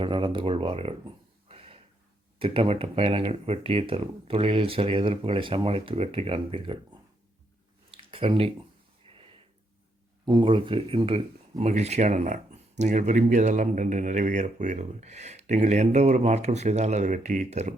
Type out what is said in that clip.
நடந்து கொள்வார்கள். திட்டமிட்ட பயணங்கள் வெற்றியை தரும். தொழிலில் சில எதிர்ப்புகளை சமாளித்து வெற்றி காண்பீர்கள். கன்னி, உங்களுக்கு இன்று மகிழ்ச்சியான நாள். நீங்கள் விரும்பியதெல்லாம் இன்று நிறைவேறப் போகிறது. நீங்கள் எந்த ஒரு மாற்றம் செய்தால் அது வெற்றியை தரும்.